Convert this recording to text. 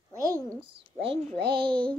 Wings, wings, wings.